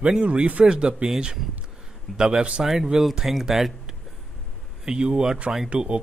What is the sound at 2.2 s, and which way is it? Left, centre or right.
Speech, right.